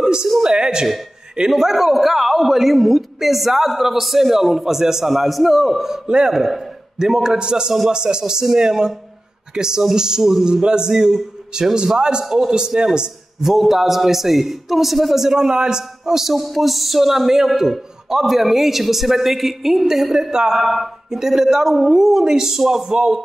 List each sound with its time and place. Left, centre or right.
0.0 s a sound: centre
0.4 s speech: centre
1.5 s a man's voice: centre
6.0 s a man's voice: centre
13.5 s a man's voice: centre
20.6 s a man's voice: centre